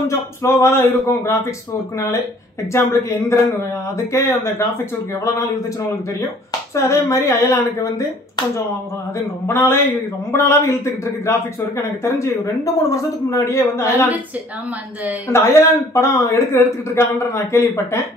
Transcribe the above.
கொஞ்சம் ஸ்லோவாக தான் இருக்கும் கிராஃபிக்ஸ் ஒர்க்குனாலே. எக்ஸாம்பிளுக்கு எந்திரன், அதுக்கே அந்த கிராஃபிக்ஸ் ஒர்க் எவ்வளோ நாள் இழுத்துச்சுன்னு உங்களுக்கு தெரியும். ஸோ அதே மாதிரி அயலானுக்கு வந்து கொஞ்சம் அது ரொம்ப நாளாகவே இழுத்துக்கிட்டு இருக்கு கிராஃபிக்ஸ் ஒர்க். எனக்கு தெரிஞ்சு 2-3 வருஷத்துக்கு முன்னாடியே வந்து அயலான், அந்த அயலான் படம் எடுத்துக்கிட்டு இருக்காங்கன்ற நான் கேள்விப்பட்டேன்.